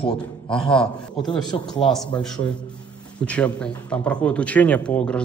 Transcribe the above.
Ага. Вот это все класс большой учебный. Там проходят учения по гражданскому.